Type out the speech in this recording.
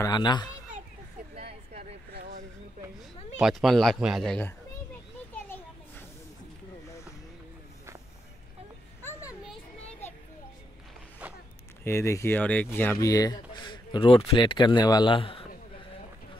आना 55 लाख में आ जाएगा। ये देखिए, और एक यहाँ भी है रोड फ्लैट करने वाला।